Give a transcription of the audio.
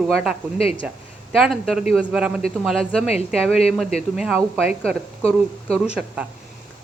दुर्वा टाकून द्यायच्या. त्यानंतर दिवसभरामध्ये तुम्हाला जमेल त्या वेळेमध्ये तुम्ही हा उपाय करू शकता.